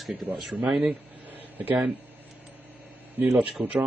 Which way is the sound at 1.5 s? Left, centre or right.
Right.